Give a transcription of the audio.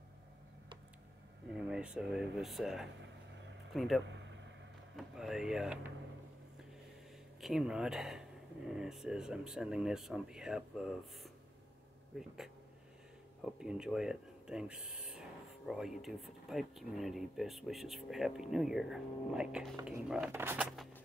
Anyway, so it was cleaned up by Canerod, and it says, I'm sending this on behalf of Rick. Hope you enjoy it. Thanks for all you do for the pipe community. Best wishes for a happy new year. Mike Canerod.